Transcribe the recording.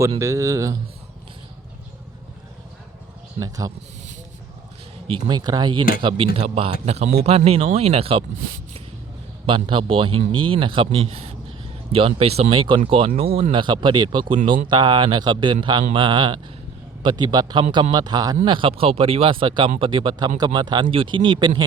คนเด้อ นะครับ อีกไม่ไกลนะครับ บิณฑบาตนะครับหมู่บ้านน้อยๆนะครับ บ้านท่าบ่อแห่งนี้นะครับนี่ ย้อนไปสมัยก่อนๆนู้นนะครับ พระเดชพระคุณหลวงตานะครับ เดินทางมา ปฏิบัติธรรมกรรมฐานนะครับ เข้าปริวาสกรรม ปฏิบัติธรรมกรรมฐานอยู่ที่นี่เป็นแห่ง